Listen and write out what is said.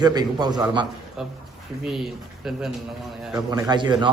ช่วยเป็นคู่เป้าสอนละมั้ง ครับพี่ๆเพื่อนๆน้องๆนะครับ แล้วพวกในค่ายเชิญเนาะ